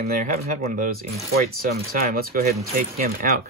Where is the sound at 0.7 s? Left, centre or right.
Right.